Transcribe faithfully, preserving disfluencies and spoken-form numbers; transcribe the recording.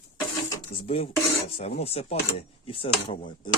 Збив, це все, воно все падає і все зграбає.